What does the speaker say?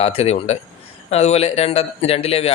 സാധ്യതയുണ്ട്. അതുപോലെ രണ്ടിലെ.